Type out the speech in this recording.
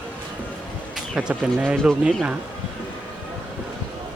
ก็จะเป็นในรูปนี้นะ